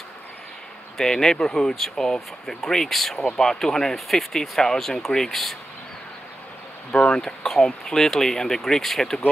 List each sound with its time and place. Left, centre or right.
0.9 s speech: centre
6.9 s speech: left
7.2 s speech: centre